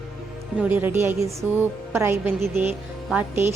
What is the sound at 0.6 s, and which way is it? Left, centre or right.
Speech, centre.